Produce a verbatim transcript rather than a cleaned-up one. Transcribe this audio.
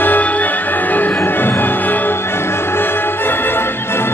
(no speech)